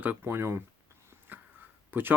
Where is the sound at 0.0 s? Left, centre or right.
Right.